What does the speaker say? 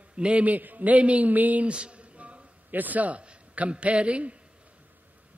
Naming means, yes sir, comparing.